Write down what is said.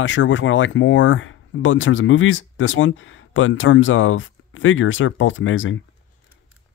Not sure which one I like more, but in terms of movies, this one. But in terms of figures, they're both amazing.